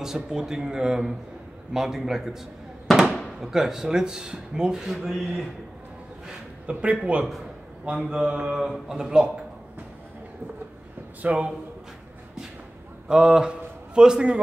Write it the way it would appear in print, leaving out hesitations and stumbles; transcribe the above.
Supporting mounting brackets. Okay, so let's move to the prep work on the block. So first thing we're